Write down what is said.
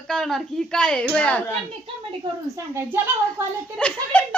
कळणार की ही काय आहे होय. त्यांनी कमेंट करून सांगा, ज्याला ओळखू आलं त्यांनी सगळ्यांनी.